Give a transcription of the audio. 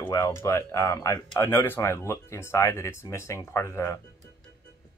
Well, but I noticed when I looked inside that it's missing part of the